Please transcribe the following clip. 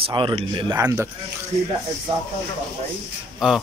الأسعار اللي عندك. في بقى الزعتر ب 40. آه.